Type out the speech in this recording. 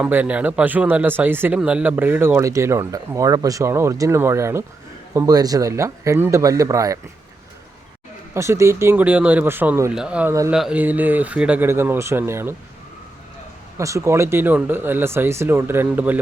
തന്നെയാണ്. പശു നല്ല സൈസിലും നല്ല ബ്രീഡ് ക്വാളിറ്റിയിലും ഉണ്ട്. മോഴ പശുവാണ്, ഒറിജിനൽ മോഴയാണ്, കൊമ്പ് കരിച്ചതല്ല. 2 പല്ല് പ്രായം. പശു തീറ്റയും കുടിയൊന്നും ഒരു പ്രശ്നമൊന്നുമില്ല. നല്ല രീതിയിൽ ഫീഡൊക്കെ എടുക്കുന്ന പശു തന്നെയാണ്. പശു ക്വാളിറ്റിയിലും ഉണ്ട്, നല്ല സൈസിലും ഉണ്ട്. 2 പല്ല്.